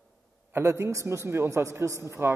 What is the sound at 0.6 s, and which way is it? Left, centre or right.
A man's voice, right.